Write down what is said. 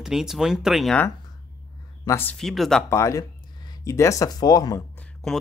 Nutrientes vão entranhar nas fibras da palha e dessa forma, como eu